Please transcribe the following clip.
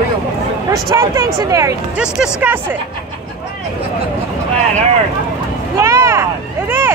There's 10 things in there. Just discuss it. Flat Earth. Yeah, it